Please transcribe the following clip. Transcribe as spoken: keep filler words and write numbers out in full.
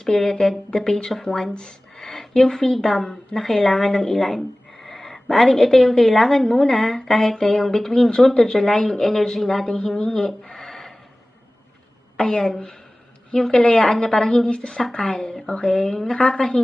Spirited, the Page of Wands. Yung freedom na kailangan ng ilan. Maaring ito yung kailangan muna kahit na yung between June to July yung energy nating hiningi. Ayan. Yung kalayaan na parang hindi sakal, okay? Nakakahinga.